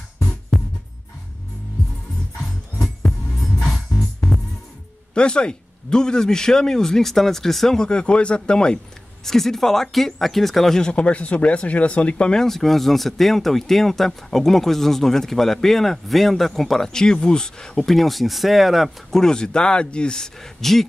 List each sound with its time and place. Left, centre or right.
2.8 s music: centre
5.1 s a man's voice: centre
9.2 s a man's voice: centre
10.9 s speech: left
12.4 s speech: centre
19.0 s a man's voice: centre